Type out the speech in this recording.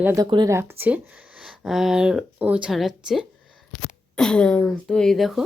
আলাদা করে রাখছে আর ও ছাড়াচ্ছে। তো এই দেখো।